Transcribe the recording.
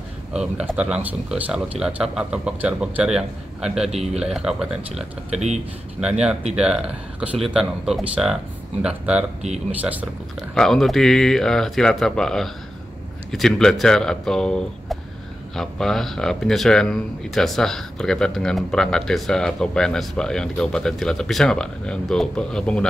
Mendaftar langsung ke Salo Cilacap atau Pokjar-Pokjar yang ada di wilayah Kabupaten Cilacap. Jadi sebenarnya tidak kesulitan untuk bisa mendaftar di Universitas Terbuka. Pak, untuk di Cilacap Pak, izin belajar atau penyesuaian ijazah berkaitan dengan perangkat desa atau PNS Pak yang di Kabupaten Cilacap bisa nggak Pak untuk pengguna?